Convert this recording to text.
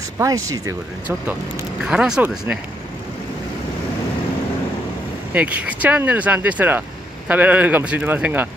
スパイシーということで、ちょっと辛そうですね。キクチャンネルさんでしたら食べられるかもしれませんが、